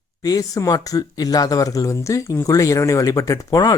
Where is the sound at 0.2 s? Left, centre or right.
Left.